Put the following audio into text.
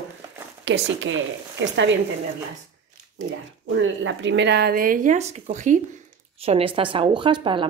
que sí que está bien tenerlas. Mirad, la primera de ellas que cogí son estas agujas para la